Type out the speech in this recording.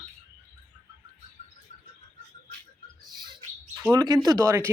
ফুল কিন্তু ধরে ঠিক।